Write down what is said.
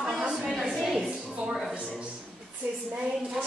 Four of the six. It says name.